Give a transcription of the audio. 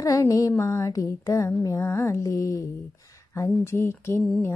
ಮಾಡಿದ ಮ್ಯಾಲೆ ಅಂಜಿಕಿನ್ಯಾ.